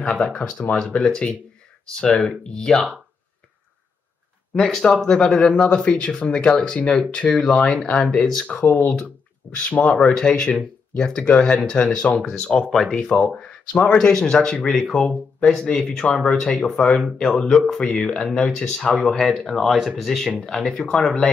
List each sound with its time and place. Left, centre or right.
0.1 s speech: centre
4.6 s speech: centre
8.6 s speech: left